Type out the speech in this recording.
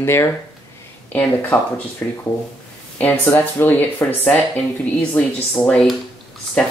There, and the cup, which is pretty cool. And so that's really it for the set, and you could easily just lay Steph.